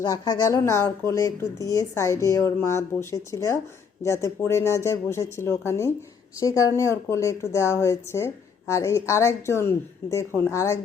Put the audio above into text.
রাখা গেল না, ওর কোলে একটু দিয়ে সাইডে ওর মা বসেছিল, যাতে পড়ে না যায়, বসেছিল ওখানেই, সে কারণে ওর কোলে একটু দেওয়া হয়েছে। আর এই আরেকজন দেখুন, আরেক।